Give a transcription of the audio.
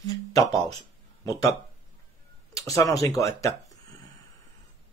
Tapaus. Mutta sanoisinko, että